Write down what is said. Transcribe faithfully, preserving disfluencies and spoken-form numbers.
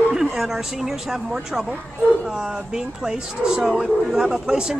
And our seniors have more trouble uh, being placed. So if you have a place in